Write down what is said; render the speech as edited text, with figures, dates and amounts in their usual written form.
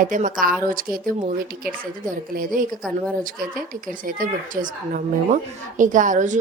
అయితే మాకు ఆ రోజుకైతే మూవీ టికెట్స్ అయితే దొరకలేదు. ఇక కనుమ రోజుకైతే టికెట్స్ అయితే బుక్ చేసుకున్నాం మేము. ఇక ఆ రోజు.